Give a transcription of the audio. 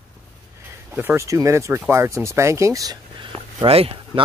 The first 2 minutes required some spankings, right?